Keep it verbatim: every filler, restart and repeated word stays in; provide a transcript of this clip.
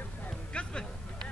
Kasper.